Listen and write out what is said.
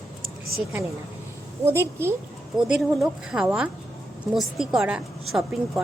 সেখানে না। ওদের কি, ওদের হলো খাওয়া, মস্তি করা, শপিং করা।